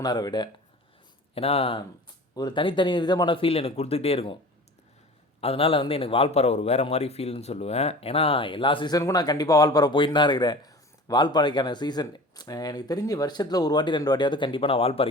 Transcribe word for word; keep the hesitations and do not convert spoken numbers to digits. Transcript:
மூணாறை விட. ஏன்னா ஒரு தனித்தனி விதமான ஃபீல் எனக்கு கொடுத்துக்கிட்டே இருக்கும். அதனால் வந்து எனக்கு வால்பாறை ஒரு வேறு மாதிரி ஃபீல்னு சொல்லுவேன். ஏன்னா எல்லா சீசனுக்கும் நான் கண்டிப்பாக வால்பாறை போயின்னு தான் இருக்கிறேன். வால்பாறைக்கான சீசன் எனக்கு தெரிஞ்சு வருஷத்தில் ஒரு வாட்டி ரெண்டு வாட்டியாவது கண்டிப்பாக நான் வால்பாறை.